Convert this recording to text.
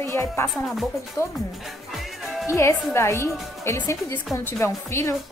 E aí passa na boca de todo mundo. E esses daí, ele sempre diz que quando tiver um filho,